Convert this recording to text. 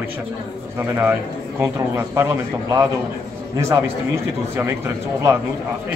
Všetko. To znamená aj kontrolu nad parlamentom, vládou, nezávislými inštitúciami, ktoré chcú ovládnuť a